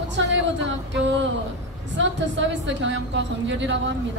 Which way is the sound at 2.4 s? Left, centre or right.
Right.